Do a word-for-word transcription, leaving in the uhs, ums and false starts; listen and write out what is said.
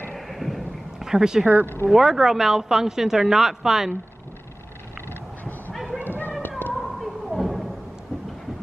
Her, her wardrobe malfunctions are not fun.